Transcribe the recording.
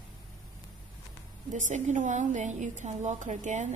The second one, then you can lock again.